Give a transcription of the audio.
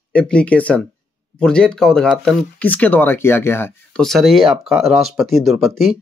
Application project का उद्घाटन किसके द्वारा किया गया है? तो सर ये आपका राष्ट्रपति द्रौपदी